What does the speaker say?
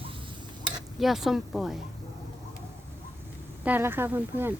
ยอดส้มป่อย ได้แล้วค่ะเพื่อนๆ